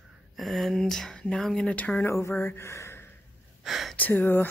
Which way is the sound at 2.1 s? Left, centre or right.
Left.